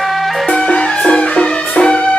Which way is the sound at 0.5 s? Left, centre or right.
Left.